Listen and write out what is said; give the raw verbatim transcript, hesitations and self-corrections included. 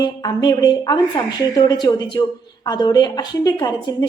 അമ്മ എവിടെ? അവൻ സംശയത്തോടെ ചോദിച്ചു. അതോടെ അശ്വിന്റെ കരച്ചിലിന്.